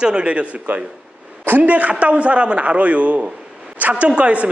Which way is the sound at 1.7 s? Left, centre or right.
Right.